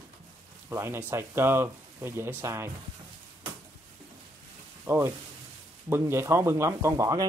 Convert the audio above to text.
Loại này xài cơ cho dễ xài. Ôi, bưng vậy khó bưng lắm, con bỏ cái.